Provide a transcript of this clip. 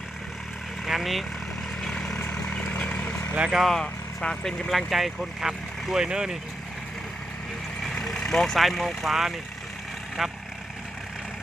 งานนี้ แล้วก็ฝากเป็นกำลังใจคนขับด้วยเนอะนี่ มองซ้ายมองขวานี่ ครับ